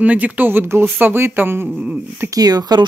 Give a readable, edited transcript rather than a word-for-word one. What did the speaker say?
Надиктовывают голосовые, там такие хорошие.